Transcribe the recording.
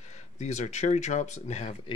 These are cherry drops and have a